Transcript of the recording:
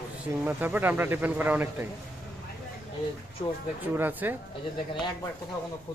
শিং মাথার পর আমরা ডিপেন্ড করে অনেকটাই। এই চোখ দেখেন। চুর আছে। এই যে দেখেন, একবার কোথাও কোনো খুঁত।